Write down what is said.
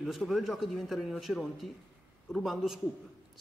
Lo scopo del gioco è diventare rinoceronti rubando scoop.